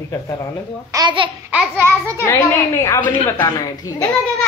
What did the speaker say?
करता रहने दो आप। ऐसे ऐसे ऐसे। नहीं नहीं नहीं, अब नहीं बताना है, ठीक है। देखो देखो।